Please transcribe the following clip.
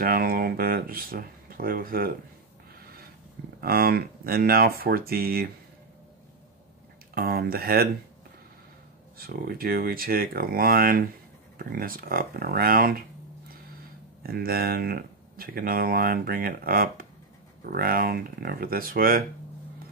Down a little bit just to play with it. And now for the head. So what we do, we take a line, bring this up and around, and then take another line, bring it up, around, and over this way.